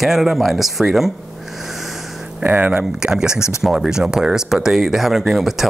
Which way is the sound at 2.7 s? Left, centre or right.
Centre.